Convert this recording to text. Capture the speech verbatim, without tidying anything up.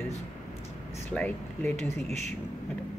Slight latency issue.